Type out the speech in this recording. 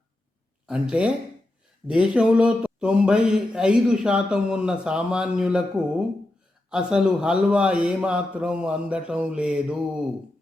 అంటే దేశంలో 95% ఉన్న సామాన్యులకు అసలు హల్వా ఏమాత్రం అందటం లేదు.